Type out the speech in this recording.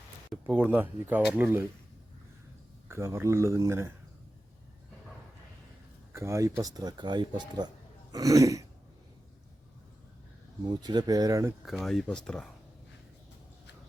ഇപ്പോൾ കൊടുന്ന ഈ കവറിലുള്ളത് ഇങ്ങനെ കായ്പസ്ത്ര, കായ്പസ്ത്ര. മൂച്ചിയുടെ പേരാണ് കായ്പസ്ത്ര.